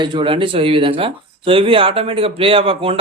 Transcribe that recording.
చూడండి. సో ఈ విధంగా. సో ఇవి ఆటోమేటిక్గా ప్లే అవ్వకుండా.